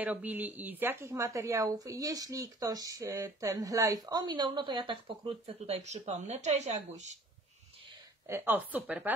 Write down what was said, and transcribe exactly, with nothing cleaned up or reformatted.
Robili i z jakich materiałów. Jeśli ktoś ten live ominął, no to ja tak pokrótce tutaj przypomnę. Cześć, Aguś. O, super.